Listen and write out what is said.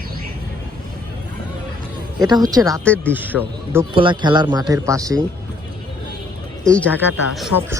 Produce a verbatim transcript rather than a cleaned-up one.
এটা হচ্ছে রাতের দৃশ্য, ডুবকোলা খেলার মাঠের পাশেই। এই জায়গাটা সব।